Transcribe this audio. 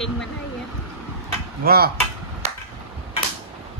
बनाई है। वाह।